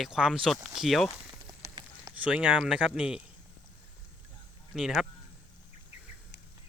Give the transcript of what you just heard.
ความสดเขียว สวยงามนะครับนี่ นี่นะครับ